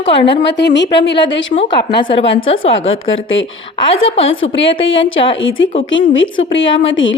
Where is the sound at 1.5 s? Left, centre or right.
Left.